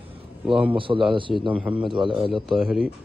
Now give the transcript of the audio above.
اللهم صل على سيدنا محمد وعلى آله الطاهرين.